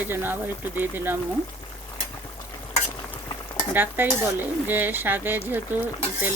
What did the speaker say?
এই জন্য আবার একটু দিয়ে দিলাম। ডাক্তারই বলে যে শাকে যেহেতু তেল।